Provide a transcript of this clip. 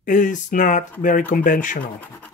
Is not very conventional.